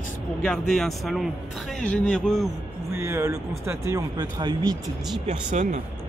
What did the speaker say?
Pour garder un salon très généreux, vous pouvez le constater, on peut être à 8-10 personnes.